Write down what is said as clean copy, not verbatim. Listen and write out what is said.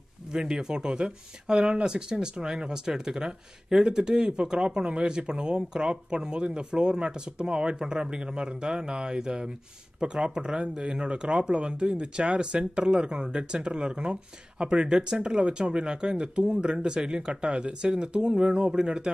வேண்டிய ஃபோட்டோ அது. அதனால் நான் 16:9 ஃபஸ்ட்டு எடுத்துக்கிறேன். எடுத்துகிட்டு இப்போ க்ராப் பண்ண முயற்சி பண்ணுவோம். க்ராப் பண்ணும்போது இந்த ஃப்ளோர் மேட்டை சுத்தமாக அவாய்ட் பண்ணுறேன் அப்படிங்கிற மாதிரி இருந்தால் நான் இதை இப்போ க்ராப் பண்ணுறேன். இந்த என்னோடய க்ராப்பில் வந்து இந்த சேர் சென்டரில் இருக்கணும், டெட் சென்டரில் இருக்கணும். அப்படி டெட் சென்டரில் வச்சோம் அப்படின்னாக்கா இந்த தூண் ரெண்டு சைட்லேயும் கட் ஆகுது. சரி, இந்த தூண் வேணும் அப்படின்னு எடுத்தேன்.